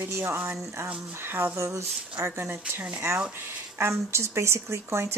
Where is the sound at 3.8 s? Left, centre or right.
Right.